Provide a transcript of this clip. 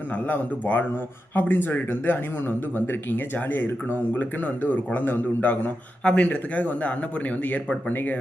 நல்லா வந்து வாழணும் அப்படின்னு சொல்லிட்டு வந்து ஹனிமூன் வந்து வந்திருக்கீங்க. ஜாலியாக இருக்கணும், உங்களுக்குன்னு வந்து ஒரு குழந்தை வந்து உண்டாகணும் அப்படின்றதுக்காக வந்து அன்னபூர்ணி வந்து ஏற்பாடு பண்ணி.